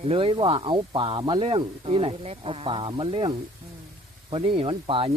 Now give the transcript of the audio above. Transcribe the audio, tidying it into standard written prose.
เลยว่าเอาป๋ามาเลี้ยง นี่นะ เอาป๋ามาเลี้ยง พอนี้มันป๋า